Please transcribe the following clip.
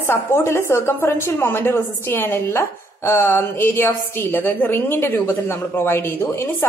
സപ്പോർട്ടിൽ circumferential moment resist ചെയ്യാനുള്ള area of steel, അതായത് റിങ്ങിന്റെ രൂപത്തിൽ നമ്മൾ പ്രൊവൈഡ് ചെയ്തു. ഇനി